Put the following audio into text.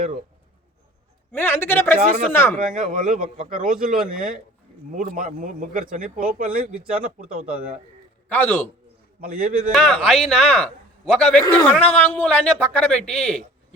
మేము అందుకనే ప్రశ్నిస్తున్నాం. వాళ్ళు ఒక రోజులోనే ముగ్గురు చనిపోపల్ని విచారణ పూర్తవుతుందా? కాదు. మళ్ళీ ఏ విధంగా? అయినా ఒక వ్యక్తి మరణ వాంగ్మూలాన్ని పక్కన పెట్టి.